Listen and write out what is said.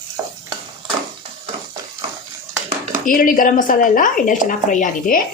ಈರುಳ್ಳಿ ಗರಂ ಮಸಾಲೆ ಎಲ್ಲ ಎಣ್ಣೆಲಿ ಚೆನ್ನಾಗಿ ಫ್ರೈ ಆಗಿದೆ.